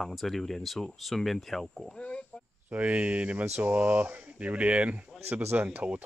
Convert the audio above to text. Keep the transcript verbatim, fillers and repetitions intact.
绑着榴莲树，顺便挑果。所以你们说榴莲是不是很头痛？